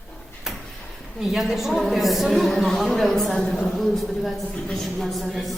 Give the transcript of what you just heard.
Ні, я не проти, абсолютно, але Юлія Олександрівна, будемо сподіватися на те, що в нас зараз.